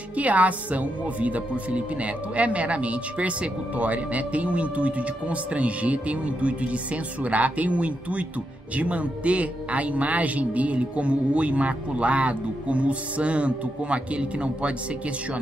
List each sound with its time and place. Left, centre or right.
0.1 s speech: right